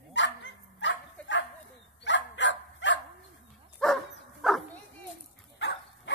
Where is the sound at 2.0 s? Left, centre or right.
Left.